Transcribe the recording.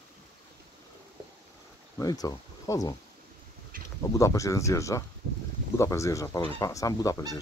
No i co? Chodzą. O, Budapeszt jeden zjeżdża. Budapeszt zjeżdża, panowie. Sam Budapeszt zjeżdża.